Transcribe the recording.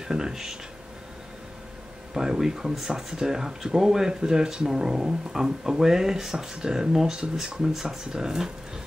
Finished by a week on Saturday. I have to go away for the day tomorrow. I'm away Saturday, most of this coming Saturday.